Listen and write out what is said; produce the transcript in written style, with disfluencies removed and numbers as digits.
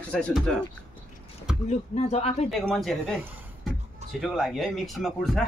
Exercise हुन्छ। लु नजाऊ आफै। मान्छेहरूले चाहिँ छिटोको लागि है मिक्सीमा कुट्छ।